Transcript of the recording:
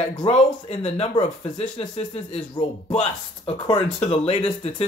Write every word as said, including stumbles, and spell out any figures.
Growth in the number of physician assistants is robust, according to the latest statistics.